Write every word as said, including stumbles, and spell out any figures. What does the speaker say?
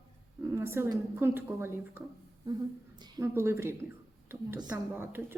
Населений пункт Ковалівка. Угу. Ми були в рідних. Тобто Ясно. там багато.